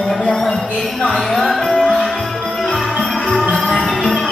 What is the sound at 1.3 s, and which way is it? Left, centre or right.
Music, centre.